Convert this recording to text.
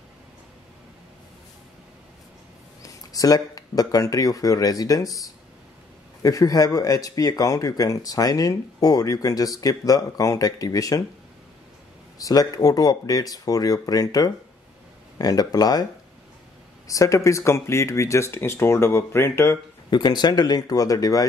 Select the country of your residence. If you have a HP account, you can sign in, or you can just skip the account activation. Select auto updates for your printer and apply. Setup is complete. We just installed our printer. You can send a link to other device.